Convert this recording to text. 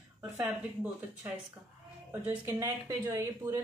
और फैब्रिक बहुत अच्छा है इसका। और जो इसके नेक पे जो है ये पूरे